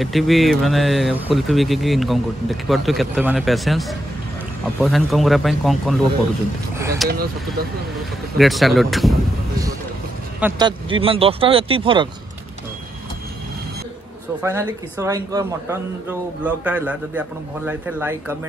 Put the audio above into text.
ଏଠି ବି ମାନେ କୁଲଫି ବିକିକି ଇନକମ୍ କରୁଛନ୍ତି। ଦେଖିପାରୁଥିବେ କେତେ ମାନେ ପେସେନ୍ସ ଆଉ ପଇସା ଇନକମ୍ କରିବା ପାଇଁ କ'ଣ କ'ଣ ଲୋକ କରୁଛନ୍ତି। Great salute. ମାନେ 10 ଟଙ୍କା ଏତିକି ଫରକ। ସୋ ଫାଇନାଲି କିଶୋର ଭାଇଙ୍କ ମଟନ୍ ଯେଉଁ ବ୍ଲଗ୍ଟା ହେଲା, ଯଦି ଆପଣଙ୍କୁ ଭଲ ଲାଗିଥାଏ, ଲାଇକ୍, କମେଣ୍ଟ।